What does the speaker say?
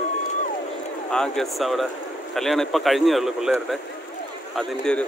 ആ ഗസ്റ്റ് അവിടെ കല്യാണം ഇപ്പം കഴിഞ്ഞേ ഉള്ളൂ പിള്ളേരുടെ. അതിന്റെ ഒരു.